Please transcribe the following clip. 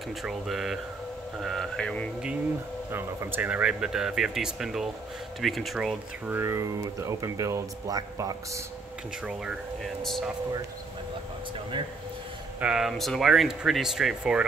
Control the Haoying, I don't know if I'm saying that right, but VFD spindle to be controlled through the OpenBuilds black box controller and software. So my black box down there. So the wiring's pretty straightforward.